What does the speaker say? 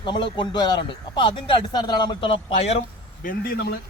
നമ്മൾ കൊണ്ടുവരാറുണ്ട്. അപ്പൊ അതിന്റെ അടിസ്ഥാനത്തിലാണ് നമ്മൾ ഇത്തവണ പയറും ബന്ദിയും നമ്മൾ